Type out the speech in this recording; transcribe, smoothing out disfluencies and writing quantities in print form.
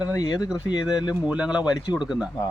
ഏത് കൃഷി ചെയ്താലും മൂലങ്ങളെ വലിച്ചു കൊടുക്കുന്ന.